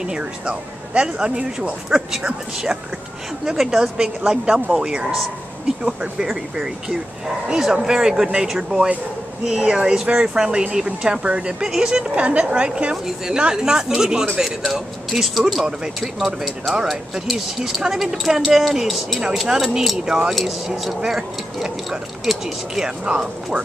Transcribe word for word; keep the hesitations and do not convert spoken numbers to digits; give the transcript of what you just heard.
Ears, though. That is unusual for a German Shepherd. Look at those big, like Dumbo ears. You are very, very cute. He's a very good-natured boy. He uh, is very friendly and even-tempered. He's independent, right, Kim? He's independent. Not, not He's food needy. Motivated, though. He's food motivated, treat motivated. All right, but he's he's kind of independent. He's you know he's not a needy dog. He's he's a very yeah. You've got a itchy skin, huh? Poor.